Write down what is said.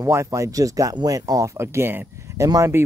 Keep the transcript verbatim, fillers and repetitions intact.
Wi-Fi just got went off again. It might be.